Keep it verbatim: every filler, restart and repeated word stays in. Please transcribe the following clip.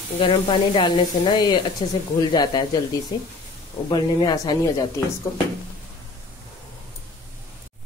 गर्म पानी डालने से ना ये अच्छे से घुल जाता है, जल्दी से उबलने में आसानी हो जाती है इसको।